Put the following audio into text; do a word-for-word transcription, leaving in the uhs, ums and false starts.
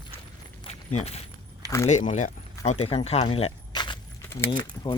เนี่ย มันเละหมดแล้ว เอาแต่ข้างๆนี่แหละ อันนี้พวก